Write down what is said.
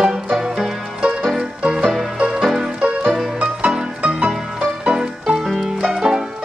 (no speech)